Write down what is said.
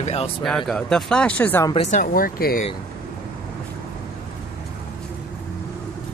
Elsewhere. Now go. The flash is on, but it's not working.